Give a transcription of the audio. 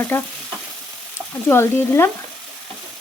জল দিয়ে দিলাম।